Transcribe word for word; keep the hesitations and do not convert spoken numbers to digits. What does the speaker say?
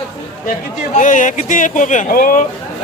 ए, हे किती आहे कोब्या? हो.